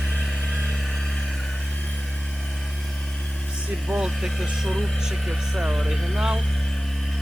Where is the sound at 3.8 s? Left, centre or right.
Centre.